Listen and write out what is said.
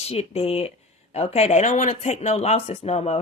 Shit dead. Okay, they don't want to take no losses no more.